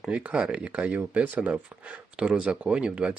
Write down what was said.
Кари, яка є описана в Второзаконні в.